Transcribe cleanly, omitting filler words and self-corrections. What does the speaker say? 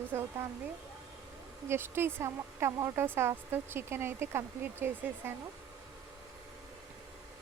Use అవుతుంది. Just ఈ tomato సాస్తో chicken అయితే కంప్లీట్ చేసేసాను.